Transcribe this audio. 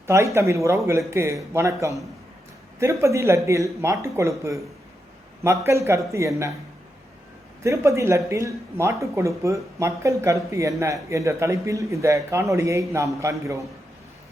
தாய் தமிழ் உறவுகளுக்கு வணக்கம். திருப்பதி லட்டில் மாட்டுக் கொழுப்பு, மக்கள் கருத்து என்ன? திருப்பதி லட்டில் மாட்டுக் கொழுப்பு, மக்கள் கருத்து என்ன என்ற தலைப்பில் இந்த காணொளியை நாம் காண்கிறோம்.